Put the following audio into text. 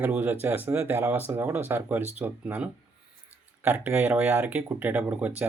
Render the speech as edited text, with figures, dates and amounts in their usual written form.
Loose వచ్చేస్తుంది. అది ఎలా వస్తుందో కూడా ఒకసారి కొలిసి చూస్తున్నాను. కరెక్ట్గా 26కి కుట్టేటప్పటికి వచ్చేస్తుంది.